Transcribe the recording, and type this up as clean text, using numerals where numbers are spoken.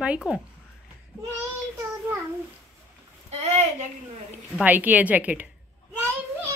भाई को, भाई की है जैकेट।